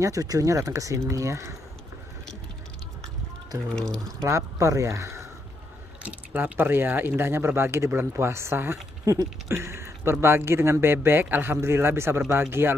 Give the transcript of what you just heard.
Cucunya datang ke sini ya. Tuh, lapar ya. Lapar ya, indahnya berbagi di bulan puasa. Berbagi dengan bebek, alhamdulillah bisa berbagi.